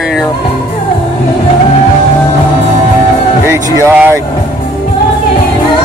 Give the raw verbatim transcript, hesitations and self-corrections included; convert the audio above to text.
H E I.